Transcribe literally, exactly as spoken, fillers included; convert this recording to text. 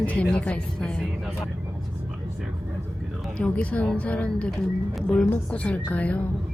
재미가 있어요. 여기 사는 사람들은 뭘 먹고 살까요?